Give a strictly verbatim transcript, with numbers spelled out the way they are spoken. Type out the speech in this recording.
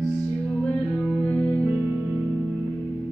You went away.